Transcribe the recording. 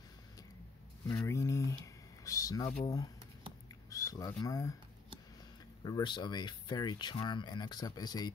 Marini, Snubbull, Slugma, reverse of a Fairy Charm, and next up is a